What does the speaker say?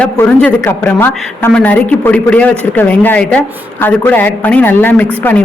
பொரிஞ்சதுக்கு அப்புறமா நம்ம நறுக்கி பொடி பொடியாக வச்சுருக்க வெங்காயத்தை அது கூட ஆட் பண்ணி நல்லா மிக்ஸ் பண்ணி.